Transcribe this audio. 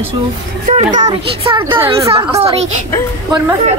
نشوف. صار دوري، صار دوري، صار دوري. هون ما في.